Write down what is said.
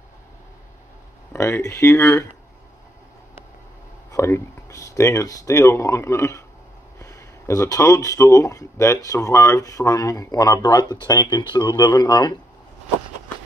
Right here, if I can stand still long enough, is a toadstool that survived from when I brought the tank into the living room.